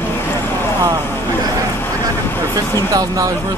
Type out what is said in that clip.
Or $15,000 worth.